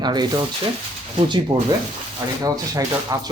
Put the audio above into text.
আর এটা হচ্ছে কুচি পড়বে, আর এটা হচ্ছে শাড়িটার আঁচল।